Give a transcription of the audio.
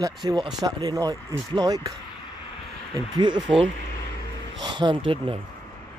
Let's see what a Saturday night is like in beautiful Llandudno.